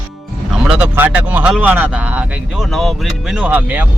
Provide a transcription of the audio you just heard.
હમણાં તો ફાટકમાં હલવાના હતા. આ કંઈક જો નવો બ્રિજ બન્યો. હા, મેપ.